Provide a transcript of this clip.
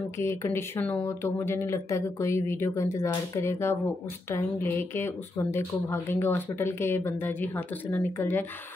की कंडीशन हो तो मुझे नहीं लगता कि कोई वीडियो का इंतज़ार करेगा। वो उस टाइम लेके उस बंदे को भागेंगे हॉस्पिटल के, ये बंदा जी हाथों से ना निकल जाए।